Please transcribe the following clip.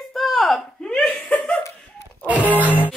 Stop.